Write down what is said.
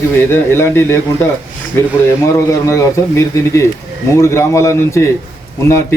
ఎలాంటివి లేకుండా మీరు ఇప్పుడు ఎంఆర్ఓ గారు ఉన్నారు కదా సార్, మీరు దీనికి 3 గ్రామాల నుంచి ఉన్న.